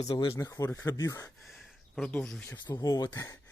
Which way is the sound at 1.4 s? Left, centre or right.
Centre.